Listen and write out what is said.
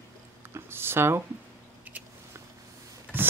So?